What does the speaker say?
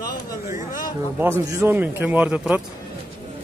Баасын 110 000 кеми бар деп турат.